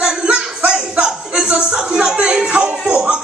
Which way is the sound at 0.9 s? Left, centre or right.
Centre.